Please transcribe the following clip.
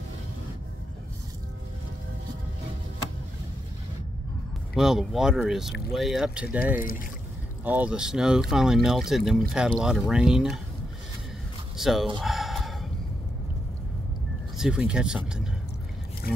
Well, the water is way up today. All the snow finally melted, then we've had a lot of rain. So, let's see if we can catch something. I don't